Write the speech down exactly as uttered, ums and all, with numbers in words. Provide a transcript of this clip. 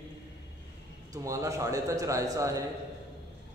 तुम्हाला शाळेतच राहायचं आहे.